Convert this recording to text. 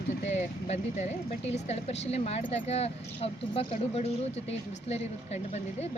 ಜೊತೆ ಬಂದಿದ್ದಾರೆ. ಬಟ್ ಇಲ್ಲಿ ಸ್ಥಳ ಪರಿಶೀಲನೆ ಮಾಡಿದಾಗ ಅವ್ರು ತುಂಬ ಕಡು ಬಡವರು, ಜೊತೆಗೆ ಗುಡಿಸಲಲ್ಲಿರೋದು ಕಂಡು ಬಂದಿದೆ.